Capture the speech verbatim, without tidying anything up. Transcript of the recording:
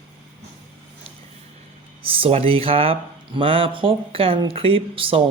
สวัสดีครับ มาพบกันคลิปส่ง